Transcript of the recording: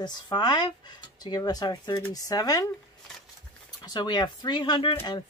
This 5 to give us our 37. So we have 300.